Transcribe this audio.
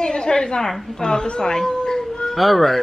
He just hurt his arm. He fell off the slide. All right.